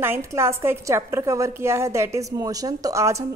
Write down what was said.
9th class का एक chapter cover किया है, that is motion. तो आज हम